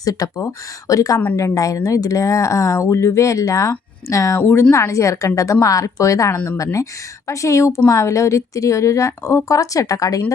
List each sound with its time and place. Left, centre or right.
0.0 s speech: left